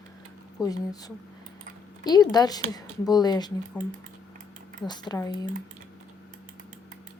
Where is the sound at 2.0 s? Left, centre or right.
Centre.